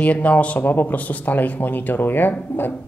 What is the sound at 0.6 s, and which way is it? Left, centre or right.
Speech, left.